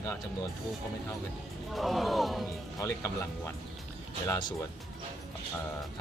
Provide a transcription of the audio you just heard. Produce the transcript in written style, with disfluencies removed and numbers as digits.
ก็จำนวนธูปก็ไม่เท่ากันอีก มีเขาเรียกกำลังวัน เวลาสวด